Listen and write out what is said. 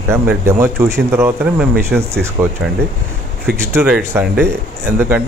మీరు డెమో చూసిన తర్వాతనే మేము మిషన్స్ తీసుకోవచ్చు అండి. ఫిక్స్డ్ రేట్స్ అండి, ఎందుకంటే.